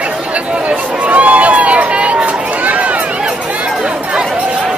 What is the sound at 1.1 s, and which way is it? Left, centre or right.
Run, right.